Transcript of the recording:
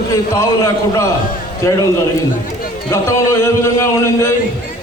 తావు లేకుండా చేయడం జరిగింది. గతంలో ఏ విధంగా ఉండింది?